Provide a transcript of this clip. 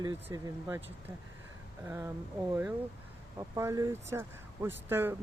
Він, бачите, oil опалюється. Ось.